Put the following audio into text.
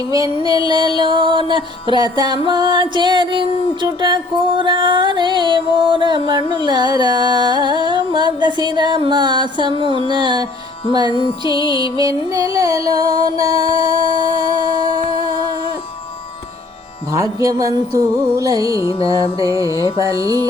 వెన్నెలలోన వ్రతమాచరించుట కూరారే ఓ రమణులరా. మార్గశిర మాసమున మంచి వెన్నెలలోన భాగ్యవంతులైన రేపల్లె.